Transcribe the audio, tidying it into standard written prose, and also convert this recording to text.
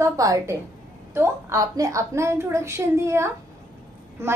Part है। तो आपने अपना इंट्रोडक्शन दिया।